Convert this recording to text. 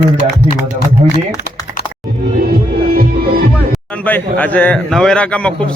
આશીર્વાદ વધાવી દઈએ. ભાઈ, આજે નવેરા ગામમાં ખૂબ.